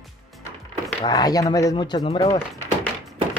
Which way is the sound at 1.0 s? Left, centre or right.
Centre.